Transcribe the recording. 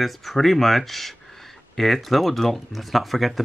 It's pretty much it. Though, let's not forget the